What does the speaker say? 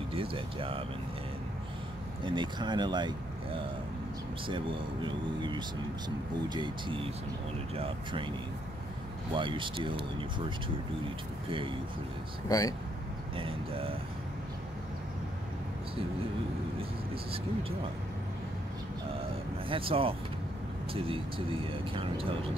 Did that job, and they kind of like said, well, you know, we'll give you some OJT, some on-the-job training while you're still in your first tour of duty to prepare you for this. Right. And it's a scary job. My hat's off to the counterintelligence.